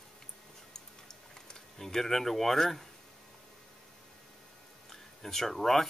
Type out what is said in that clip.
And get it underwater and start rocking.